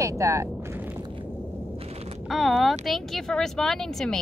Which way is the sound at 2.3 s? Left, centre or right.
Centre.